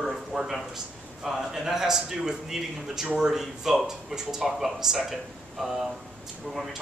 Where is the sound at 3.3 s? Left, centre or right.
Centre.